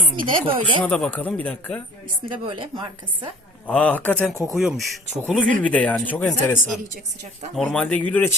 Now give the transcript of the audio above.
İsmi de böyle. Kokusuna da bakalım bir dakika. İsmi de böyle markası. Aa, hakikaten kokuyormuş. Kokulu gül bir de yani. Çok Güzel, enteresan. Eriyecek sıcaktan. Normalde gül.